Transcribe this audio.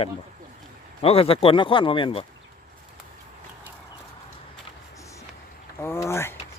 กันบ่ เอาก็สกลนครบ่แม่นบ่ โอ้ย